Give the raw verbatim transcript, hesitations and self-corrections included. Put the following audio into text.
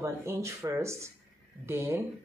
An inch first, then.